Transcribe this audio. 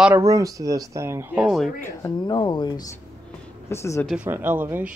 A lot of rooms to this thing. Holy Yes, there is. Cannolis. This is a different elevation.